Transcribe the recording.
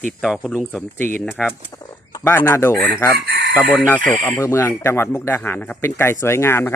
ติดต่อคุณลุงสมจีนนะครับ บ้านนาโดนะครับตำบลนาโศกอำเภอเมืองจังหวัดมุกดาหารนะครับ เป็นไก่สวยงามนะครับ